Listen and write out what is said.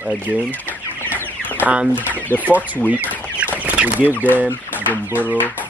Again. And the fourth week, we gave them Gumboro.